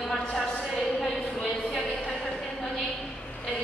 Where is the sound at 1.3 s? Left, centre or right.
Left.